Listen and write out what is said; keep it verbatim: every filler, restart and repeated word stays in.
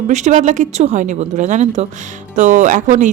বৃষ্টি বাদলা কিচ্ছু হয়নি বন্ধুরা, জানেন তো। তো এখন এই।